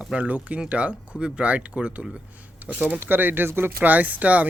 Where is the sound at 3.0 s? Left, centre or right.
Right.